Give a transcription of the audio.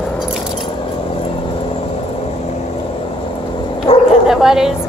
The water is